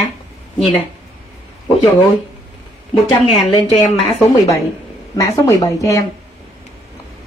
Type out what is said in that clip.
Nhìn này. Ôi trời ơi, 100.000 lên cho em mã số 17. Mã số 17 cho em.